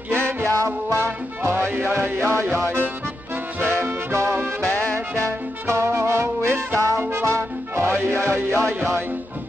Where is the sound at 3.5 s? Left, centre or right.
Right.